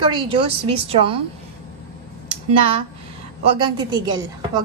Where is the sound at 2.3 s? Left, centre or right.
Centre.